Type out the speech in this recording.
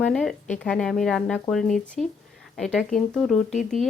এখানে আমি রান্না করে নিচ্ছি। এটা কিন্তু রুটি দিয়ে।